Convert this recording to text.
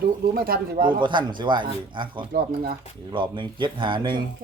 ดูไม่ทันสิว่า ดูบ่ทันสิว่าอีกอ่ะขอ อีกรอบหนึงอ่ะ อีกรอบหนึ่ง751